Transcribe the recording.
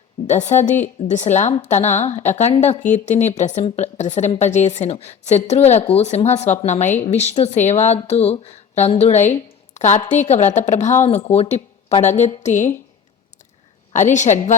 దశ దిశలా తన అఖండ కీర్తిని ప్రసరింపజేసెను. శత్రువులకు సింహస్వప్నమై విష్ణు సేవాదురంధుడై కార్తీక వ్రత ప్రభావమును కోటి పడగెత్తి.